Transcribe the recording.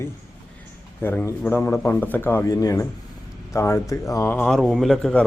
ഇറങ്ങി. ഇവിടെ നമ്മുടെ പണ്ടത്തെ കാവ്യ തന്നെയാണ്. താഴത്ത് ആ റൂമിലൊക്കെ.